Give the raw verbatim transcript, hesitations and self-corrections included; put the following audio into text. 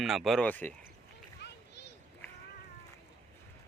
ના ભરોસે.